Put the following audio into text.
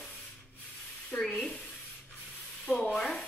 3, 4.